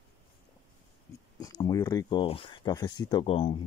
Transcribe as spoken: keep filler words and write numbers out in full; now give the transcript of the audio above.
Muy rico cafecito con